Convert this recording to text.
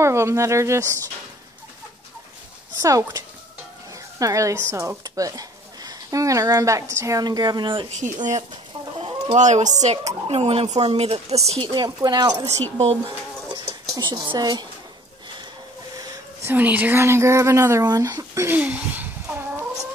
Of them that are just soaked. Not really soaked, but I'm gonna run back to town and grab another heat lamp. While I was sick, no one informed me that this heat lamp went out, this heat bulb, I should say. So we need to run and grab another one.